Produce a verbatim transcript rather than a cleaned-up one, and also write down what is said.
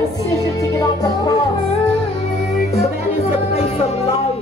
Decision to get off the cross. But that is a place of life.